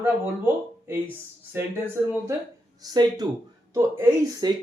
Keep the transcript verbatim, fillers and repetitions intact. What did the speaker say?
আমরা বলবো এই সেন্টেন্সের মধ্যে সেইড টু। তো এই।